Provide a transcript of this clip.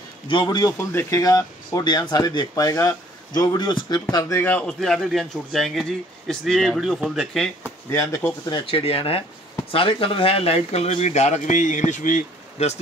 जो video full देखेगा वो डिजाइन सारे देख पाएगा, जो वीडियो स्किप कर देगा उसके आधे डिजाइन छूट जाएंगे जी। इसलिए वीडियो फुल देखें। डिजाइन देखो कितने अच्छे डिजाइन है, सारे कलर हैं, लाइट कलर भी, डार्क भी, इंग्लिश भी, डस्टी।